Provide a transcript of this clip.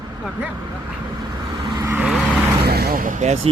บ้านแพงพุ่นละ โอ้ บ้านเฮาก็แปร